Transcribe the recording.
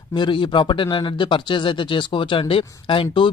మీరు ఈ ప్రాపర్టీని అనేది పర్చేజ్ అయితే చేసుకోవచ్చు అండి. అండ్ 2